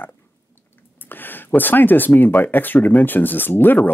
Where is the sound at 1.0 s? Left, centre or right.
Left.